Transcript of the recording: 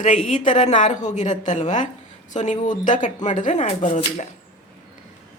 ಈ ಥರ ನಾರು ಹೋಗಿರತ್ತಲ್ವ, ಸೊ ನೀವು ಉದ್ದ ಕಟ್ ಮಾಡಿದ್ರೆ ನಾರು ಬರೋದಿಲ್ಲ.